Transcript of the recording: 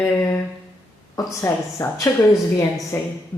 Od serca. Czego jest więcej?